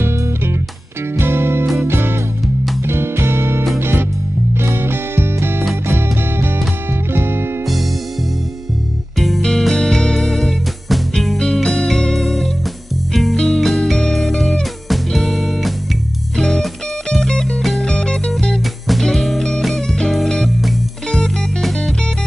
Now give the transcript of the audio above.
(no speech)